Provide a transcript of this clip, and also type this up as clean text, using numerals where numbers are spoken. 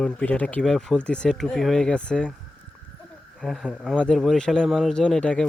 পিঠাটা কিভাবে ফুলতিছে, টুপি হয়ে গেছে। হ্যাঁ, আমাদের বরিশালের মানুষজন এটাকে।